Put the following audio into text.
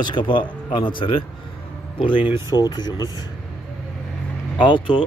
Aç kapa anahtarı. Burada yine bir soğutucumuz. Alto.